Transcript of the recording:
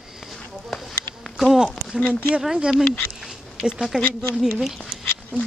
Como se me entierran, ya me está cayendo nieve.